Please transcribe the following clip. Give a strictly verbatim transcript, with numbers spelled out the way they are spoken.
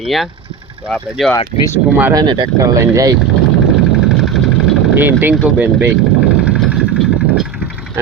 અહીંયા. તો આપણે જો આ ક્રિશ કુમાર હે ને ટ્રેક્ટર લઈને જાય, એ ટિંકુબેન બે.